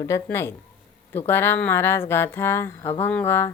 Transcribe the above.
सुटत नाहीत. तुकाराम महाराज गाथा, अभंग.